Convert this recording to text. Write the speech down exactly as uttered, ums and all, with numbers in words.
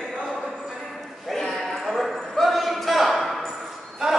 Ready? Over. Ready, tunnel. Tunnel.